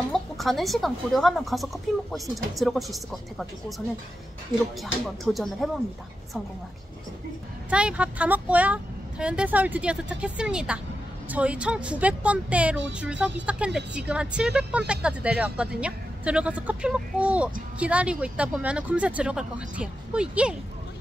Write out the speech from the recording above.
밥 먹고 가는 시간 고려하면 가서 커피 먹고 있으면 잘 들어갈 수 있을 것 같아가지고 저는 이렇게 한번 도전을 해봅니다. 성공하게. 저희 밥 다 먹고요. 저 현대서울 드디어 도착했습니다. 저희 1900번대로 줄 서기 시작했는데 지금 한 700번대까지 내려왔거든요. 들어가서 커피 먹고 기다리고 있다 보면 금세 들어갈 것 같아요. Oh yeah!